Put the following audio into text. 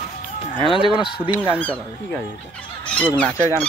হ্যাঁ, যে কোনো সুদিং গান চালাবে। ঠিক আছে, এটা পুরো নাচের গান।